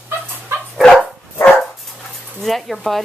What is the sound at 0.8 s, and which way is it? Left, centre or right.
Dog, centre.